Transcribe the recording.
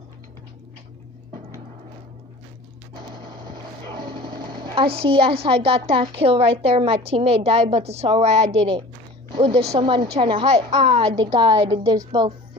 I see as I got that kill right there. My teammate died, but it's alright, I didn't. Oh, there's somebody trying to hide. Ah, they died. There's both.